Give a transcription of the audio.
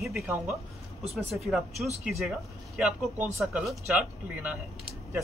ही दिखाऊंगा, उसमें से फिर आप चूज कीजिएगा कि आपको कौन सा कलर चार्ट लेना है।